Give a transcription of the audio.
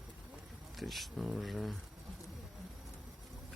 Фактично вже.